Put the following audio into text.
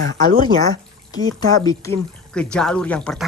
Nah, alurnya kita bikin ke jalur yang pertama.